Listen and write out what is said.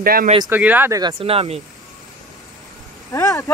Dam है, इसको गिरा देगा सुनामी। हाँ।